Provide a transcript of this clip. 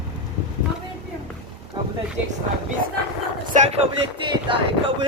Kabul etmiyorum. Kabul edeceksin abi. Sen kabul etti, kabul.